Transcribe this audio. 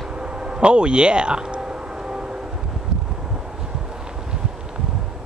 Oh yeah!